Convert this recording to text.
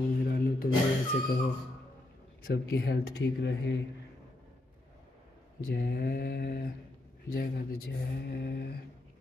रानू तुम भी ऐसे कहो, सबकी हेल्थ ठीक रहे। जय जय कर जय।